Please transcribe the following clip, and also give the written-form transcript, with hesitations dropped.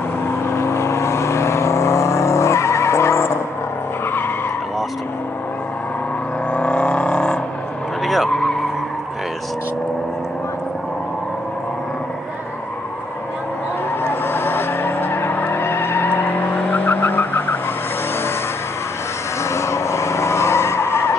I lost him. Where'd he go? There he is.